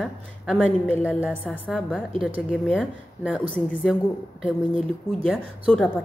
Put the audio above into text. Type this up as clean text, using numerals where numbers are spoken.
Ama nimelala saa 7, itategemea na usingizi yangu time yenye ilikuja. So utapata.